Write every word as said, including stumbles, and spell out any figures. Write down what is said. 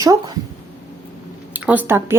Ось так.